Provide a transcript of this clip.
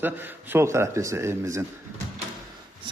Sol tərəfdə isə evimizin.